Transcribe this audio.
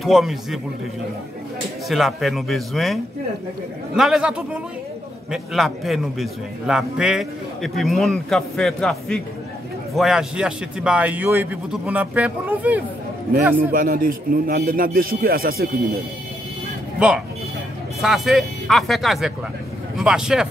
Twò mize pou l te vini. Se lapè nou bezwen. N alèz a tout moun wi. Men lapè nou bezwen. Lapè epi moun k ap fè trafik, vwayaje, achte ti bagay yo epi pou tout moun an pè pou nou viv. Men nou pa nan, nou ap dechouke asasen kriminèl. Bon, sa se afè kazèk la. M pa chèf.